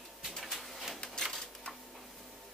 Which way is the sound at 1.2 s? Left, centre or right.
Centre.